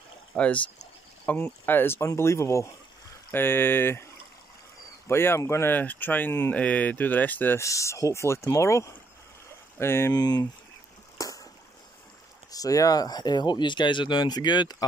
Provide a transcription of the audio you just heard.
It is unbelievable. But yeah, I'm gonna try and do the rest of this hopefully tomorrow. So yeah, I hope you guys are doing good.